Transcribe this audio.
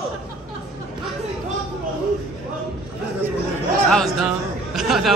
That was dumb.